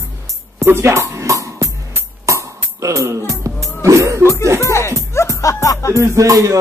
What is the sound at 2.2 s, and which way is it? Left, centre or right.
Music, right.